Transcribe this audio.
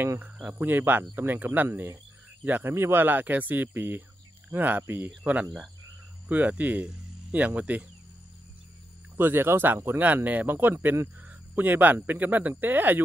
ผู้ใหญ่บ้าน ตำแหน่งกำนันนี่ อยากให้มีวาระแค่ 4 ปีหรือ 5 ปีเท่านั้นนะ เพื่อที่อิหยังวะติ เพื่อสิให้เขาสร้างผลงานแหน่ บางคนเป็นผู้ใหญ่บ้านเป็นกำนันตั้งแต่อายุ